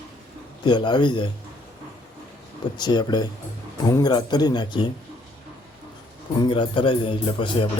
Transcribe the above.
તેલ આવી જાય પછી આપણે ભૂંગળા તરી નાખીએ. ભૂંગળા તરાઈ જાય એટલે પછી આપણે.